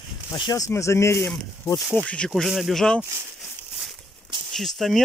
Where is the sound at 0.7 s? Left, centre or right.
Left.